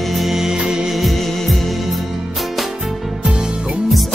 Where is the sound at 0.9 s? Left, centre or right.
Centre.